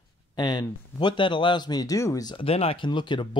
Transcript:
And what that allows me to do is then I can look at a